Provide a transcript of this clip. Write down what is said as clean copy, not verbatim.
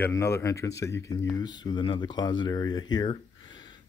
Got another entrance that you can use through another closet area here.